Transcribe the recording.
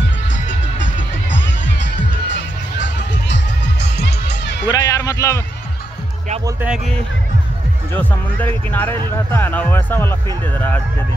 पूरा यार मतलब क्या बोलते हैं कि जो समुंदर के किनारे रहता है ना, वैसा वाला फील दे रहा है आज के दिन।